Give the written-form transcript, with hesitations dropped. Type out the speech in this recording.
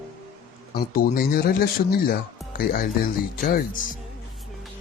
Ang tunay na relasyon nila kay Alden Richards.